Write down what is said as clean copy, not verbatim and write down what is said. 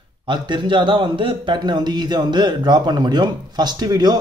அது தெரிஞ்சால் தான் வந்து பேட்டர்னை வந்து ஈஸியாக வந்து ட்ரா பண்ண முடியும். First video.